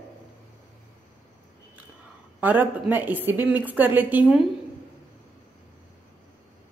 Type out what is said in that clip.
और अब मैं इसे भी मिक्स कर लेती हूँ।